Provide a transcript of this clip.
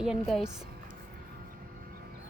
Ayan guys.